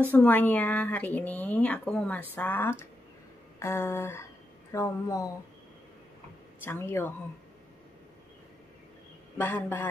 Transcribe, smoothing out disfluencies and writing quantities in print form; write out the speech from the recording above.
Semuanya, hari ini aku mau masak romo cangyo. Bahan-bahan.